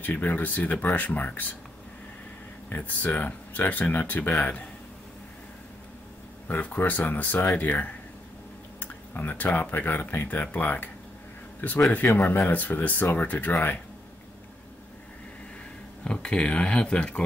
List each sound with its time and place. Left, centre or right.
0.0 s speech: left
2.7 s speech: left
6.4 s speech: left
11.9 s speech: left
16.0 s speech: centre